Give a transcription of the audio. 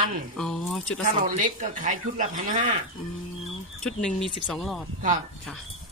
อ๋อชุดละ ถ้าหลอดเล็กก็ขายชุดละ1,500 ชุดหนึ่งมี12หลอด ครับ ค่ะ